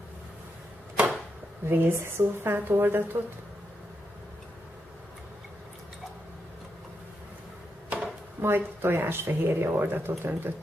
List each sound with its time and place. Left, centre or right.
1.7 s a woman's voice: right
7.9 s speech: right